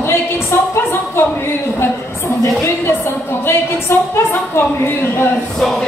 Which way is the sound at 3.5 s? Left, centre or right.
Left.